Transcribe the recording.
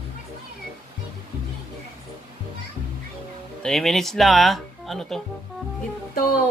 3 minutes lang ah. Ano to? Ito.